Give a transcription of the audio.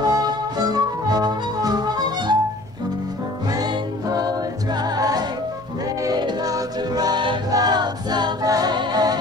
When poets write, they love to write about Southland.